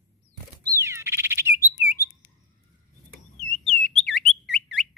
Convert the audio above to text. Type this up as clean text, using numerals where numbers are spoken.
(no speech)